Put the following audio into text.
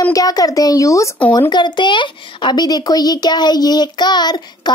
हम क्या करते हैं, यूज ऑन करते हैं। अभी देखो ये क्या है, ये है कार।